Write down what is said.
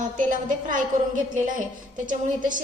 तेलामध्ये फ्राय करून घेतलेलं आहे, त्याच्यामुळे इथं.